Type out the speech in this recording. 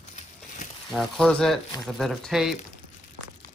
Now close it with a bit of tape.